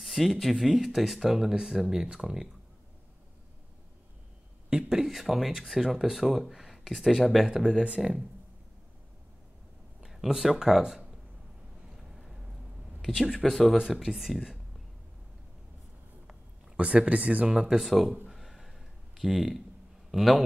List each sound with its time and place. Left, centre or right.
0.0 s speech: centre
4.6 s speech: centre
10.0 s speech: centre
12.0 s boat: centre
13.0 s speech: centre
13.7 s speech: centre
16.3 s a sound: right
17.5 s speech: centre
17.7 s speech: centre
18.3 s a sound: centre
20.1 s a man's voice: centre